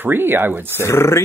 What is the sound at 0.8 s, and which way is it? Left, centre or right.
Speech, left.